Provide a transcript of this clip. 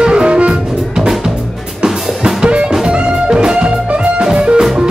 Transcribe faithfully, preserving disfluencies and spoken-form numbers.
(no speech)